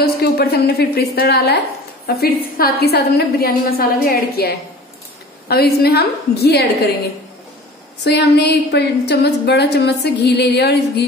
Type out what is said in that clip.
उसके ऊपर से हमने फिर पिस्ता डाला है और फिर साथ के साथ हमने बिरयानी मसाला भी ऐड किया है। अब इसमें हम घी ऐड करेंगे। सो ये हमने एक चम्मच, बड़ा चम्मच से घी ले लिया और इस घी।